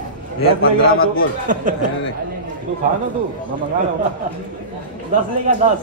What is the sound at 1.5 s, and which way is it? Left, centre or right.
Speech, right.